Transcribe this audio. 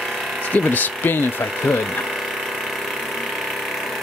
Let's give it a spin if I could.